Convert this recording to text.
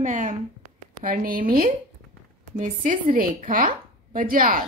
Ma'am. Her name is Mrs. Rekha Bajaj.